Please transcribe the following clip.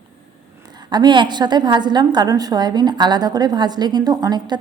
আমি একসাথে ভাজলাম, কারণ সয়াবিন আলাদা করে ভাজলে কিন্তু অনেকটা